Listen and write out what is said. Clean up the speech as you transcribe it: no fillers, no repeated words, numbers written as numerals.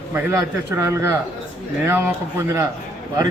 మహిళా అధ్యక్షురాలుగా నియామకం పొందిన వారికి.